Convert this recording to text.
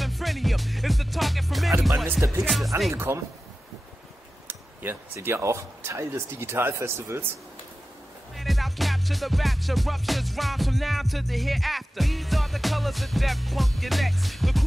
Gerade bei Mr. Pixel angekommen. Hier seht ihr auch Teil des Digitalfestivals. I'll capture the rapture, ruptures rhymes from now to the hereafter. These are the colors of Def Punk, your next. The